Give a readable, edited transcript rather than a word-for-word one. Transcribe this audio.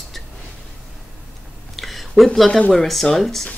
We plot our results.